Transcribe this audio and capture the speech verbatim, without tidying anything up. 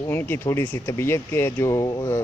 उनकी थोड़ी सी तबीयत के जो।